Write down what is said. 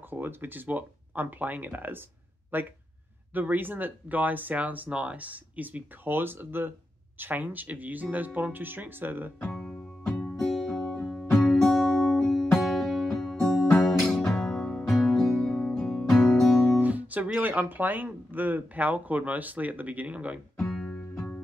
Chords, which is what I'm playing it as. Like, the reason that Guy sounds nice is because of the change of using those bottom two strings. So really, I'm playing the power chord mostly at the beginning. I'm going.